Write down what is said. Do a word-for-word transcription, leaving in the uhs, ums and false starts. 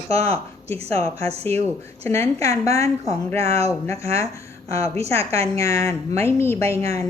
ก็จิ๊กซอว์ puzzle ฉะนั้นการบ้านของเรานะคะ วิชาการงานไม่มีใบงาน